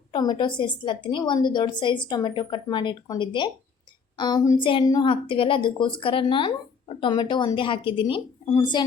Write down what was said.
Tomato ಸೇರಿಸ್ಲತ್ತೀನಿ. ಒಂದು ದೊಡ್ಡ size tomato cut ಮಾಡಿ ಇಟ್ಕೊಂಡಿದ್ದೆ. ಹುಣಸೆ ಹಣ್ಣು ಹಾಕ್ತೀವಲ್ಲ, ಅದಕ್ಕೋಸ್ಕರ ನಾನು ಟೊಮೆಟೊ ಒಂದೇ ಹಾಕಿದ್ದೀನಿ. ಹುಣಸೆ.